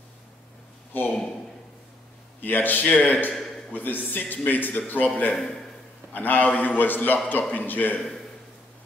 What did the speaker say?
Home, he had shared with his seatmates the problem and how he was locked up in jail.